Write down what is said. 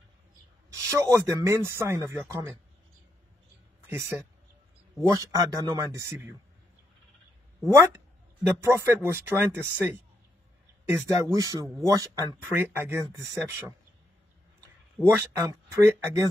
Show us the main sign of your coming. He said, watch out that no man deceive you. What the prophet was trying to say is that we should watch and pray against deception. Watch and pray against